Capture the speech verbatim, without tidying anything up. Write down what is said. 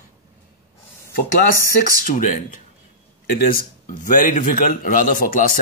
For class six student, it is very difficult, rather for class